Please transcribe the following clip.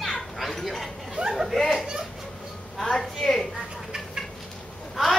අයියෝ. මේ ආච්චි.